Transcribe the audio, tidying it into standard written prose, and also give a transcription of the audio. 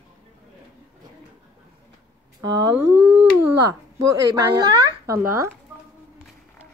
Allah. Bu ben Allah. Allah.